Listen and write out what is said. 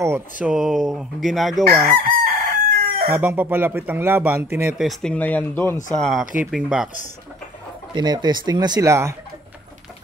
So, ginagawa, habang papalapit ang laban, tinetesting na yan doon sa keeping box. Tinetesting na sila.